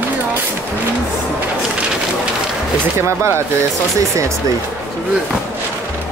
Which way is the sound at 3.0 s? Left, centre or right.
Right.